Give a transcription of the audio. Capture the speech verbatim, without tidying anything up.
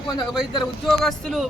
కొంత ఒక ఇద్దరు ఉద్యోగస్తులు.